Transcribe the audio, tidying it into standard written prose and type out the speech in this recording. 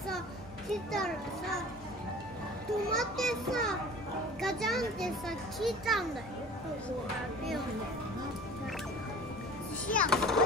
さ、来たらさ、止まってさ、ガチャンってさ、来たんだよ。ここがピョンで。寿司屋。